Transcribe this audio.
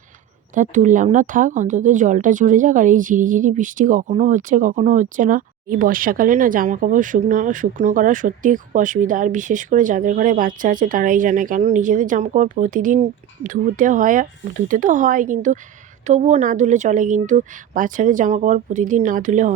তা তুললাম না, থাক, অন্তত জলটা ঝরে যাক। আর এই ঝিরিঝিরি বৃষ্টি কখনো হচ্ছে কখনো হচ্ছে না। এই বর্ষাকালে না জামা কাপড় শুকনো শুকনো করা সত্যিই খুব অসুবিধা। আর বিশেষ করে যাদের ঘরে বাচ্চা আছে তারাই জানে, কেন নিজেদের জামা কাপড় প্রতিদিন ধুতে হয়, ধুতে তো হয় কিন্তু তবুও না ধুলে চলে, কিন্তু বাচ্চাদের জামা কাপড় প্রতিদিন না ধুলে হয়।